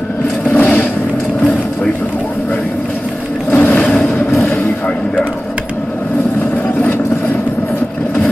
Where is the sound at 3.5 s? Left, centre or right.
Left.